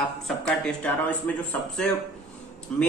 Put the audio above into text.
आप सबका टेस्ट आ रहा हो। इसमें जो सबसे